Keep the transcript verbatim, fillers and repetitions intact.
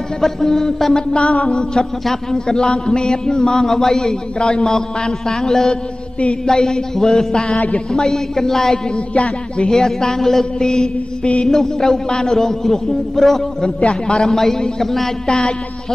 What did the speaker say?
ពិតតែម្ដងឆុតឆាប់កន្លងគ្មានមកអ្វីក្រោយមកបានសាងលើកទីដីធ្វើសាជាថ្មីកន្លែងចាស់វិហារសាងលើកទីពីរនោះត្រូវបានរងគ្រោះព្រោះរន្ទះបារមីកំណាចកាច។